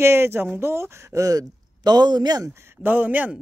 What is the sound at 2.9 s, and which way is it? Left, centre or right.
Speech, right.